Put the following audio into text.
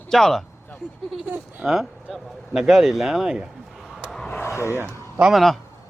ကြောက်လားဟမ်ငကတ်တွေလမ်းလိုက်ရရှယ်ရသွားမယ်နော်။